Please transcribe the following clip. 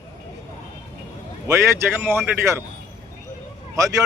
YS Jaganmohan Reddy గారు 10.